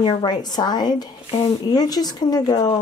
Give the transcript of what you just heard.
Your right side, and you're just going to go